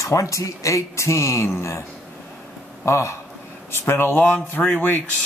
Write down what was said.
2018. Oh, it's been a long 3 weeks.